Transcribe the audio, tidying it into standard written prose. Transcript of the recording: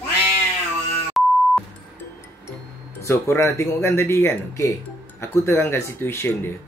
So korang dah tengok kan tadi kan? Okay, aku terangkan situation dia.